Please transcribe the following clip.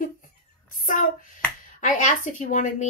So I asked if he wanted me